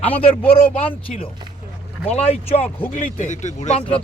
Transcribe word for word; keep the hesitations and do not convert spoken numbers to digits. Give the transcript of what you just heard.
আমাদের বড় বাঁধ ছিল বলাই চক হুগলিতে, বাঁধটা।